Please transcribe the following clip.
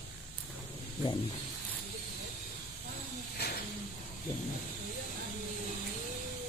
Yan. Yan.